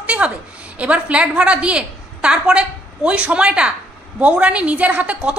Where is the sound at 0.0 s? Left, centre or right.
Centre.